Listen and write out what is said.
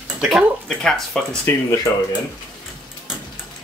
The cat's fucking stealing the show again.